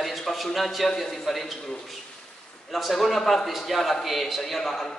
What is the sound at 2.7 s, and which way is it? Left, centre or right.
A man's voice, centre.